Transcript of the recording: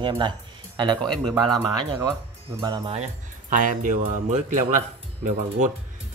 Em này hay là có S13 La Mã nha các bác, 13 La Mã nha. Hai em đều mới leo lăn, mèo vàng gold.